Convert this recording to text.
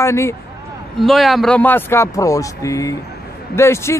Noi am rămas ca proștii. Deci